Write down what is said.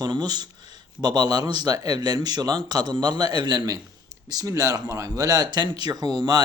Konumuz babalarınızla evlenmiş olan kadınlarla evlenmeyin. Bismillahirrahmanirrahim. Ve la tenkihu ma.